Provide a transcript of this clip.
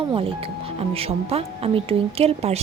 আসসালামু আলাইকুম, আমি শম্পা, আমি টুইঙ্কেল।